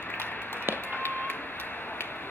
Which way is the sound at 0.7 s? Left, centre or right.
Left.